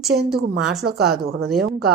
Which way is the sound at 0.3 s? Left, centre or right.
Right.